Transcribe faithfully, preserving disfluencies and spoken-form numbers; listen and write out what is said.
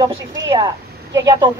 Πλειοψηφία και για το